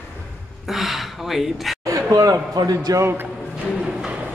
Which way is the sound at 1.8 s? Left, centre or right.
Right.